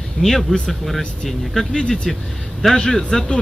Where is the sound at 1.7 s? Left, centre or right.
Centre.